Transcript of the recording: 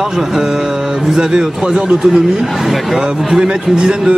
Vous avez 3 heures d'autonomie. Vous pouvez mettre une dizaine de